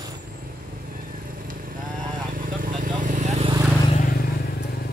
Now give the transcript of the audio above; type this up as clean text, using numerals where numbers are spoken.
Ta làm YouTube ta trốn chết.